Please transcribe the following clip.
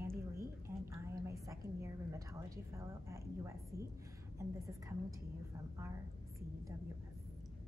Andy Lee, and I am a second-year rheumatology fellow at USC, and this is coming to you from RCWS.